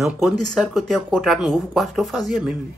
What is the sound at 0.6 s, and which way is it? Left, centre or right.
Speech, centre.